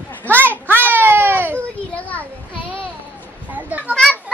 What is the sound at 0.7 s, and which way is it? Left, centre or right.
Baby cry, right.